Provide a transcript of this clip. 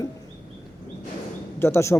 যথাসম্ভব।